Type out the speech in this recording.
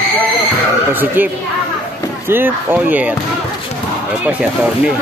Ayan po si Chief. Chief Oyet. Ayan po si Attorney.